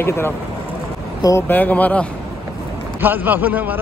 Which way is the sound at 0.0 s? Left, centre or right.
Centre.